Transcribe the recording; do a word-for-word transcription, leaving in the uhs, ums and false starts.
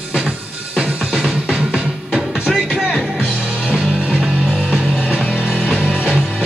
Three.